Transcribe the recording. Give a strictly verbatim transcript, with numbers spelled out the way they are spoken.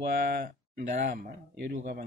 Wa ndalama yoti ukapanga.